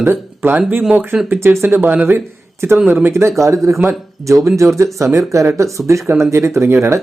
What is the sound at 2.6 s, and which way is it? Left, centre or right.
Speech, right.